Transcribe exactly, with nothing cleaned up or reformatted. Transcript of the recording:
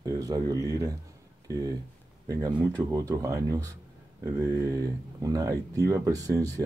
De Radio Lira, que vengan muchos otros años de una activa presencia.